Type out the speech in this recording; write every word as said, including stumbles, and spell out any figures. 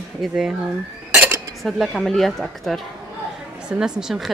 أيديهم، بس هدلك عمليات أكتر، بس الناس مش.